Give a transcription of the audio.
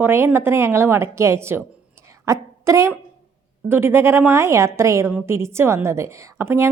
കുറേ എണ്ണത്തിനെ ഞങ്ങൾ മടക്കി അയച്ചു. അത്രയും ദുരിതകരമായ യാത്രയായിരുന്നു തിരിച്ച് വന്നത്. അപ്പോൾ ഞാൻ.